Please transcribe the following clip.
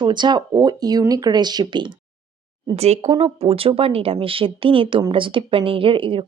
সোজা ও unique recipe. যে কোনো পুজো বা নিরামিষের দিনে তোমরা যদি পনিরের।